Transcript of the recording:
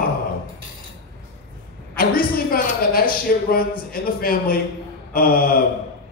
I recently found out that that shit runs in the family.